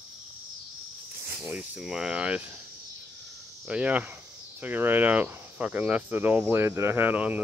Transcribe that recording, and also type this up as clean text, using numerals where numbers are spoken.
At least in my eyes. But yeah, took it right out. Fucking that's the dull blade that I had on